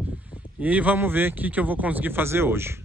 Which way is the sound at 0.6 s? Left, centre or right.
Right.